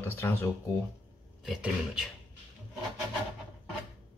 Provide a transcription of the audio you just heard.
Strana za oku 2-3 минути.